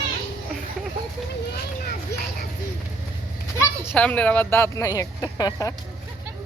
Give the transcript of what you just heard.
সামনের আবার দাঁত নাই একটা।